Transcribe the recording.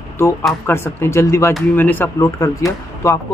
तो आप कर सकते हैं। जल्दीबाजी में मैंने इसे अपलोड कर दिया, तो आपको।